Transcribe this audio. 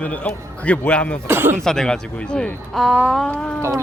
어 그게 뭐야 하면서 갑분싸 돼가지고 이제. 아.